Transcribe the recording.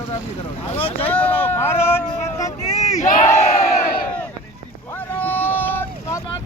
હાલો, જય બોલો ભારત માતા કી.